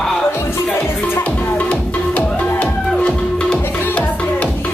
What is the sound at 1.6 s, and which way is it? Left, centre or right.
Music, left.